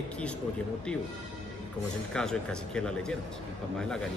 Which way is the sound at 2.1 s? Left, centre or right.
Centre.